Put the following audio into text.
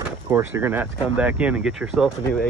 Of course, you're gonna have to come back in and get yourself a new